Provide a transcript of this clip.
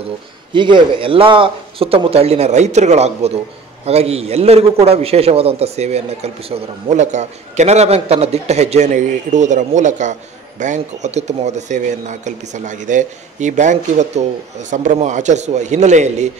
ಹೀಗೆ ಎಲ್ಲ ಸುತ್ತಮುತ್ತ ಹಳ್ಳಿನ ರೈತರುಗಳಾಗ್ಬೋದು. ಹಾಗಾಗಿ ಎಲ್ಲರಿಗೂ ಕೂಡ ವಿಶೇಷವಾದಂಥ ಸೇವೆಯನ್ನು ಕಲ್ಪಿಸೋದರ ಮೂಲಕ ಕೆನರಾ ಬ್ಯಾಂಕ್ ತನ್ನ ದಿಟ್ಟ ಹೆಜ್ಜೆಯನ್ನು ಇಡುವುದರ ಮೂಲಕ ಬ್ಯಾಂಕ್ ಅತ್ಯುತ್ತಮವಾದ ಸೇವೆಯನ್ನು ಕಲ್ಪಿಸಲಾಗಿದೆ. ಈ ಬ್ಯಾಂಕ್ ಇವತ್ತು ಸಂಭ್ರಮ ಆಚರಿಸುವ ಹಿನ್ನೆಲೆಯಲ್ಲಿ.